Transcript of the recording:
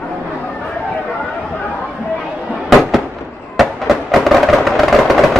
(no speech)